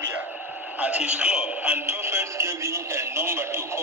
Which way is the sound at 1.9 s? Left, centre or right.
Right.